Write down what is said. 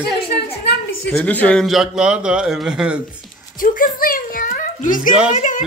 Peluşların içinden bir şey Peluş oyuncaklar da evet. Çok hızlıyım ya. Rüzgar.